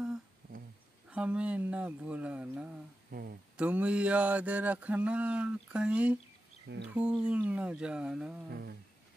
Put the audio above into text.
हमें न भुलाना, तुम याद रखना कहीं भूल न जाना।